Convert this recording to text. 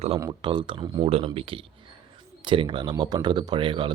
அதெல்லாம் முட்டாள்தனம், மூட நம்பிக்கை. சரிங்களா? நம்ம பண்ணுறது பழைய கால.